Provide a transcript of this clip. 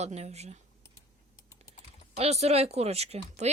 Вже. Ось сирої курочки.